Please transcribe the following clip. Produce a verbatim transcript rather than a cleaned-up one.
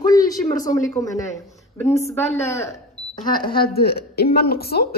كلشي مرسوم لكم هنايا. بالنسبة ل هاد اما نقصوا.